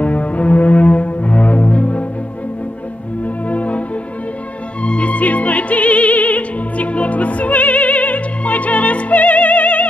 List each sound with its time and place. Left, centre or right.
0.0 s music: left
3.4 s music: left